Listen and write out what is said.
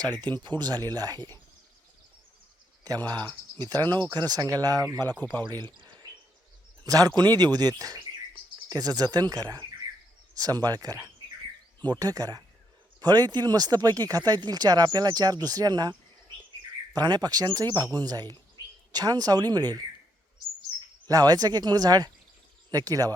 3.5 फूट झालेलं आहे. तेव्हा मित्रांनो, खरं सांगायला मला खूप आवडेल, झाड कोणीही देऊ देत, त्याचं जतन करा, सांभाळ करा, मोठं करा. फळं येतील, मस्तपैकी खाता येतील, चार आपल्याला चार दुसऱ्यांना, प्राण्यापक्ष्यांचंही भागून जाईल, छान सावली मिळेल. लावायचं की एक मग झाड नक्की लावा.